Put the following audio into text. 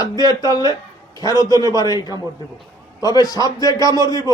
দিয়ে টানলে খেরোদনে বারে এই কামড় দিব। তবে সাপ যে কামড় দিব।